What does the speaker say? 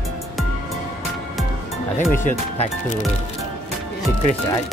I think we should back to si Chris, right?